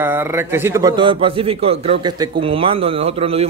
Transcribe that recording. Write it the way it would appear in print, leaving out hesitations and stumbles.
Rectecito para todo el Pacífico, creo que este Tecún Umán, donde nosotros nos vimos.